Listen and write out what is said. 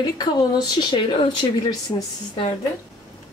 Kavanoz şişeyle ölçebilirsiniz sizler de.